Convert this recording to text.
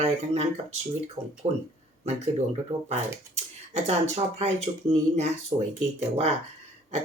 ทั้งนั้นกับชีวิตของคุณ มันคือดวงทั่วๆไป อาจารย์ชอบไพ่ชุดนี้นะ สวยดีแต่ว่า